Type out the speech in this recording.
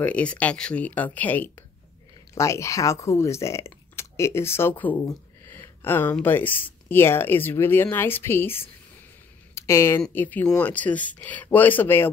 It's actually a cape. Like, how cool is that? It is so cool. But it's, yeah, it's really a nice piece. And if you want to, well, it's available.